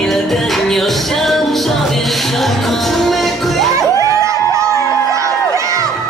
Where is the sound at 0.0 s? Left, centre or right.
Centre.